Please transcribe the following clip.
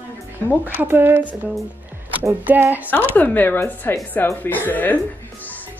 More cupboards, a little desk. Another mirror to take selfies in.